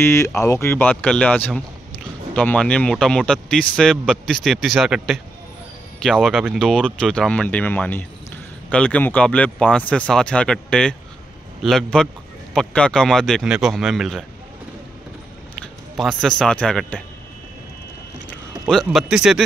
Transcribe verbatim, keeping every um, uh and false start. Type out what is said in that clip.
आवक की बात कर ले आज हम, तो हम मानिए मोटा मोटा तीस से बत्तीस तैंतीस हज़ार कट्टे की आवक आप इंदौर चोइथराम मंडी में मानिए। कल के मुकाबले पाँच से सात हज़ार कट्टे लगभग पक्का कम आज देखने को हमें मिल रहा है, पाँच से सात हज़ार कट्टे और बत्तीस तैंतीस।